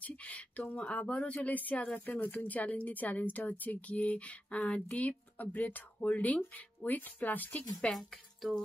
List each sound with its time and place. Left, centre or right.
0.0 s speech: left
2.0 s speech: left
7.9 s speech: centre